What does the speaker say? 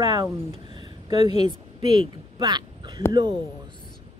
Round go his big back claws.